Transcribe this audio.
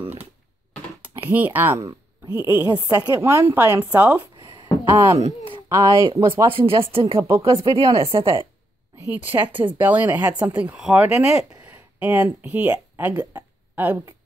He ate his second one by himself. I was watching Justin Kaboka's video and it said that he checked his belly and it had something hard in it, and he